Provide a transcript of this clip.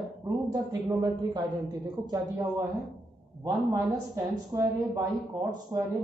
Prove the trigonometric identity. देखो क्या दिया हुआ है, 1 minus tan square A by cot square A।